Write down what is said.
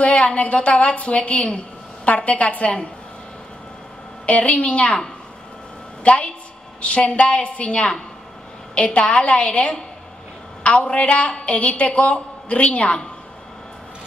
Anekdota bat zuekin partekatzen. Herrimina, gaitz sendaezina, eta hala ere aurrera egiteko grina.